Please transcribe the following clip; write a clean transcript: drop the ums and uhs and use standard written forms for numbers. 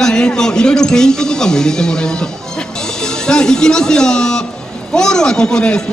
いろいろフェイントとかも入れてもらいましょう。さあ、行きますよ。ゴールはここです。